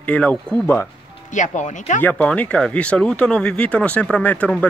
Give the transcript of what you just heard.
E la Aucuba Japonica. Japonica vi salutano, vi invitano sempre a mettere un bel